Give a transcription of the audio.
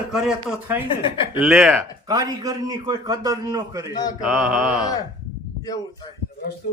કરે તો થાય ને. લે. કારીગરની કોઈ કદર ન કરે. ના કરે. હા. એવું થાય.